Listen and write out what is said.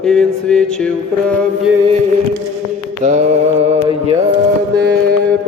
І він свідчив правді, та я не.